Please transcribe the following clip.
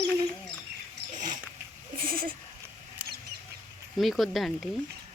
మీకు వద్దా ఆంటీ?